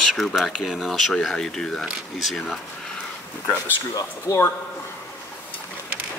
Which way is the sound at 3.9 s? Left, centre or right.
Left.